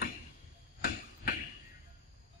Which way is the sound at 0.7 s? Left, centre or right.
Left.